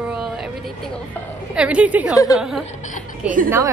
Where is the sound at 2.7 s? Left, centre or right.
Left.